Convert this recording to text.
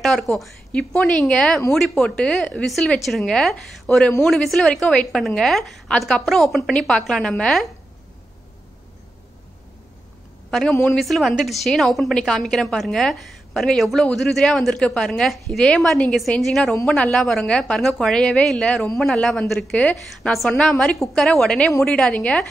இருக்கும். இப்போ நீங்கள் மூடி போட்டு விசில் வச்சிடுங்க. ஒரு 3 விசில் வரைக்கும் வெயிட் பண்ணுங்க. அதுக்கப்புறம் ஓப்பன் பண்ணி பார்க்கலாம் நம்ம. பாருங்க, 3 விசில் வந்துடுச்சு. நான் ஓப்பன் பண்ணி காமிக்கிறேன் பாருங்க. பாருங்க, எவ்வளோ உதிரி உதிரியாக வந்திருக்கு பாருங்க. இதே மாதிரி நீங்கள் செஞ்சீங்கன்னா ரொம்ப நல்லா வருங்க. பாருங்க, குழையவே இல்லை, ரொம்ப நல்லா வந்திருக்கு. நான் சொன்ன மாதிரி குக்கரை உடனே மூடிடாதீங்க.